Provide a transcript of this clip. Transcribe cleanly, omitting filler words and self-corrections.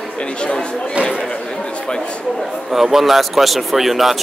And he shows in his fights. One last question for you, Nacho.